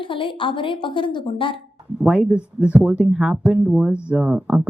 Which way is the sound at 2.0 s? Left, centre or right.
Centre.